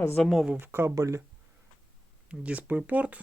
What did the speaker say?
Замовив кабель DisplayPort.